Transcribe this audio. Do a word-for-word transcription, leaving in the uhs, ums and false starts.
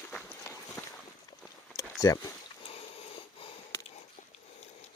แซ่บ